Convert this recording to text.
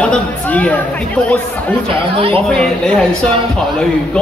我覺得唔止嘅，啲歌手獎都應該。莫非你係商台女員工？